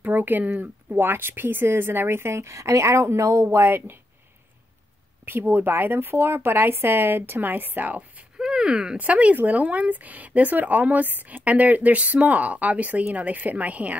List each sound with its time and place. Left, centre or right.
0.0 s speech: right
0.9 s a woman's voice: right
3.5 s speech: right
5.5 s speech: right
8.4 s a sound: centre
8.9 s speech: right